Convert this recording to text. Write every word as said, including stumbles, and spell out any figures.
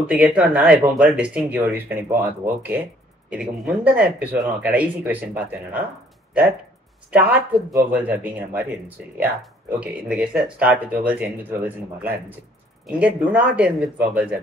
நூற்றுக்கு எட்டு வந்தாலும் எப்பவும் போல distinct keyword use பண்ணிப்போம், அது ஓகே. இதுக்கு முந்தின எபிசோட கடைசி கொஸ்டின் பார்த்தோம் என்னன்னா that start with vowels அப்படிங்கிற மாதிரி இருந்துச்சு இல்லையா? ஓகே, இந்த கேஸில் start with vowels, end with vowels இந்த மாதிரிலாம் இருந்துச்சு. இங்கே do not end with vowels.